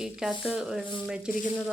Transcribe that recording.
ക്കകത്ത് വെച്ചിരിക്കുന്നത്.